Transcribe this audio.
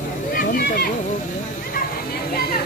बंद कर दो, हो गया।